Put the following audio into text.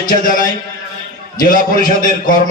জানাই জেলা পরিষদের কর্ম।